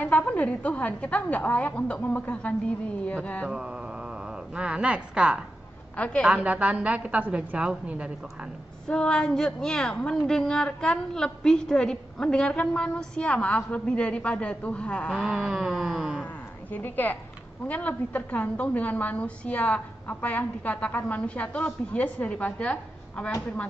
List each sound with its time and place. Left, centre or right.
0.0 s a woman's voice: centre
4.6 s a woman's voice: centre
5.9 s a woman's voice: centre
6.2 s a woman's voice: centre
8.8 s a woman's voice: centre
15.2 s a woman's voice: centre
16.7 s a woman's voice: left